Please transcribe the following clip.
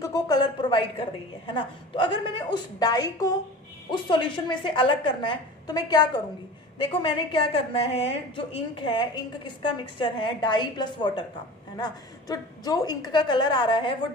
को colour provide कर रही है, है ना। तो अगर मैंने उस डाई को उस सॉल्यूशन में से अलग करना है तो मैं क्या करूंगी? देखो मैंने क्या करना है, जो इंक है, इंक किसका मिक्सचर है, die plus water का, है ना। तो जो इंक का कलर आ रहा है वो